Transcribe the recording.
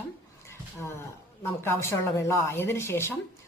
നമുക്ക് ആവശ്യമുള്ള വെള്ളം ആയതിനു ശേഷം.